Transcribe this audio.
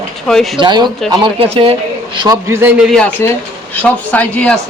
650 যাই হোক, আমার কাছে সব ডিজাইনেরই আছে, সব সাইজই আছে।